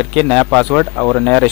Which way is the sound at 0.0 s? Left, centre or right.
Centre.